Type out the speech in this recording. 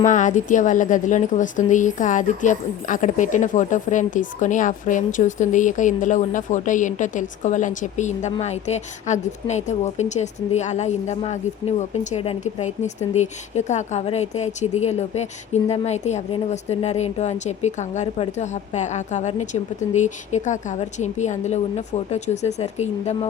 ఆదిత్య వాళ్ళ గదిలోనికి వస్తుంది. ఇక ఆదిత్య అక్కడ పెట్టిన ఫోటో ఫ్రేమ్ తీసుకొని ఆ ఫ్రేమ్ చూస్తుంది. ఇక ఇందులో ఉన్న ఫోటో ఏంటో తెలుసుకోవాలని చెప్పి ఇందమ్మ అయితే ఆ గిఫ్ట్ని అయితే ఓపెన్ చేస్తుంది. అలా ఇందమ్మ ఆ గిఫ్ట్ని ఓపెన్ చేయడానికి ప్రయత్నిస్తుంది. ఇక ఆ కవర్ అయితే చిదిగే లోపే ఇందమ్మ అయితే ఎవరైనా వస్తున్నారేంటో అని చెప్పి కంగారు పడుతూ ఆ కవర్ని చింపుతుంది. ఇక ఆ కవర్ చింపి అందులో ఉన్న ఫోటో చూసేసరికి ఇందమ్మ.